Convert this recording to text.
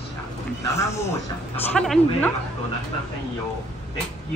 شحال عندنا؟